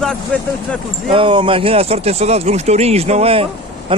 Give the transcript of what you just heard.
Oh, mas a sorte tem saudade de ver uns tourinhos, não é?